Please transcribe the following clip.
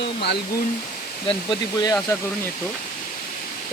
मालगुंड, गणपतीपुळे असा करून येतो.